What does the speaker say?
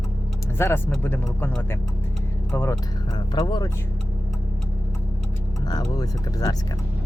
Зараз ми будемо виконувати поворот праворуч на вулицю Кобзарська.